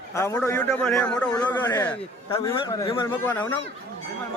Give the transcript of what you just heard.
હા, મોટો યુટ્યુબર છે, મોટો વ્લોગર છે. વિમલ મકવાણા, હું નામ?